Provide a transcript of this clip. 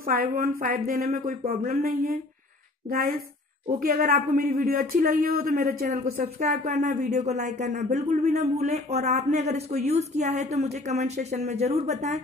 5 on 5 देने में कोई प्रॉब्लम नहीं है गाइस। ओके, अगर आपको मेरी वीडियो अच्छी लगी हो तो मेरे चैनल को सब्सक्राइब करना, वीडियो को लाइक करना बिल्कुल भी ना भूलें। और आपने अगर इसको यूज़ किया है तो मुझे कमेंट सेक्शन में ज़रूर बताएं।